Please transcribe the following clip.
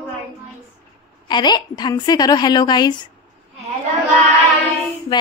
अरे ढंग से करो, hello guys. Hello guys.